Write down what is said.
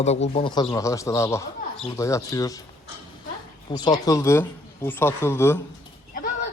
Da kurbanlıklarım arkadaşlar, ha bak. Burada yatıyor. Bu satıldı. Bu satıldı.